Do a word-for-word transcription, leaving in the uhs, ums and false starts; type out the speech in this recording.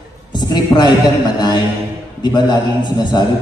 Scriptwriter, Manay. Di ba laging sinasabi,